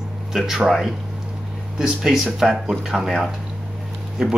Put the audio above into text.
The tray, this piece of fat would come out. It